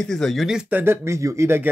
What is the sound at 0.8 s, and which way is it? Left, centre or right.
Speech, right.